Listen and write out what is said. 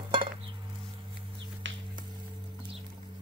(no speech)